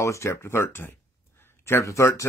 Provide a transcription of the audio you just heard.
Is chapter 13. Chapter 13.